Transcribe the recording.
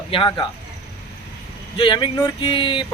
यहाँ का जो यमिगनूर की।